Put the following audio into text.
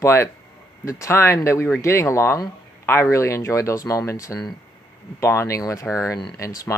But the time that we were getting along, I really enjoyed those moments and bonding with her and smiling.